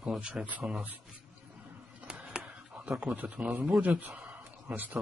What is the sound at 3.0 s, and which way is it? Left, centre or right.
Speech, right.